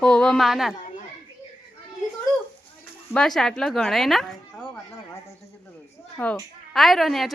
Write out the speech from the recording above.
હોવ માના બસ આટલો ગણાય ના. હો આયરો ને.